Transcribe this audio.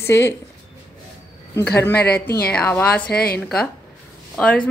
से घर में रहती हैं, आवास है इनका। और इसमें।